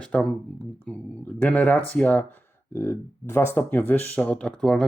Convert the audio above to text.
Tam generacja 2 stopnie wyższa od aktualnego.